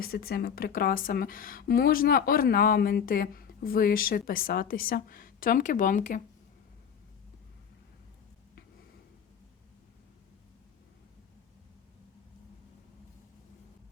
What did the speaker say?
Цими прикрасами. Можна орнаменти вишити, писатися. Цьомки-бомки.